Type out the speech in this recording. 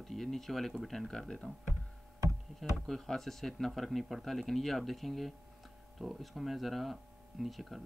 होती है। नीचे वाले को भी 10 कर देता हूँ, ठीक है। कोई ख़ास इससे इतना फ़र्क नहीं पड़ता, लेकिन ये आप देखेंगे तो इसको मैं ज़रा नीचे कर।